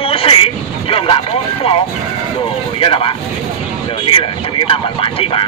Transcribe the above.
Sih, yo enggak apa-apa. Lho, iya ta, Pak? Lho, iki lho jenenge tambal panci, Pak.